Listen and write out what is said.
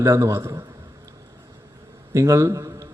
എന്ന് മാത്രം. നിങ്ങൾ.